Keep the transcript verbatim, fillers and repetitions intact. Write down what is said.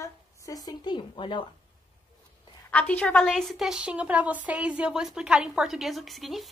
sessenta e um, olha lá. A teacher vai ler esse textinho pra vocês e eu vou explicar em português o que significa.